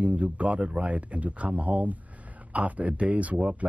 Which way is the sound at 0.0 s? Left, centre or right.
Right.